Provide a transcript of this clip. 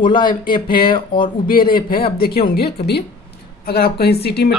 ओला app है और Uber app है, आप देखे होंगे कभी अगर आप कहीं सिटी में।